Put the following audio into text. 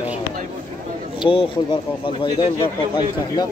خوخ والبرقوقه البيضاء والبرقوقه الكحله.